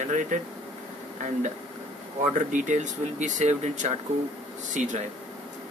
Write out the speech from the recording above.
Generated and order details will be saved in Chartco C drive.